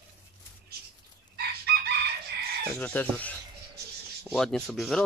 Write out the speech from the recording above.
Także też już ładnie sobie wyrosły.